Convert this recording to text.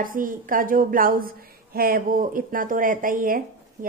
का जो ब्लाउज है वो इतना तो रहता ही है।